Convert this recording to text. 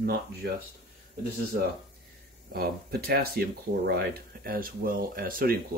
Not just, this is a potassium chloride as well as sodium chloride.